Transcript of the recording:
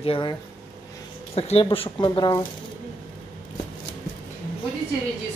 Делає. Це хлібушок ми брали. Будете редиску?